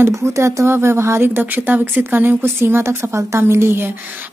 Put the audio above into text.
अद्भुत अथवा व्यवहारिक दक्षता विकसित करने में कुछ सीमा तक सफलता मिली है।